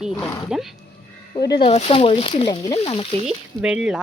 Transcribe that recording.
പറ്റിയില്ലെങ്കിലും ഒരു ദിവസം ഒഴിച്ചില്ലെങ്കിലും നമുക്ക് ഈ വെള്ള.